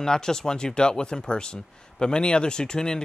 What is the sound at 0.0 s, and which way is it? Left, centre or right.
Speech, centre.